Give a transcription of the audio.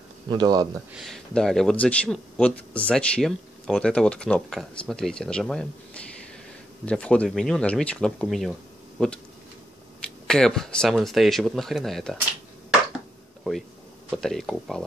Ну да ладно. Далее, вот зачем вот эта вот кнопка? Смотрите, нажимаем. Для входа в меню нажмите кнопку меню. Вот кэп самый настоящий, вот нахрена это? Ой, батарейка упала.